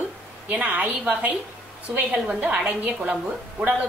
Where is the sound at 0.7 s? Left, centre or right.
Right.